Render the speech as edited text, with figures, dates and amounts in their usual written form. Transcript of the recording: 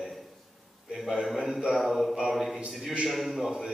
environmental public institution of the